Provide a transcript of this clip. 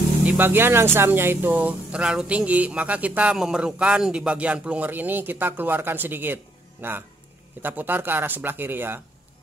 Di bagian langsamnya itu terlalu tinggi, maka kita memerlukan di bagian plunger ini kita keluarkan sedikit. Nah, kita putar ke arah sebelah kiri ya.